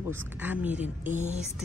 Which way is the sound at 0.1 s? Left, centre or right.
Centre.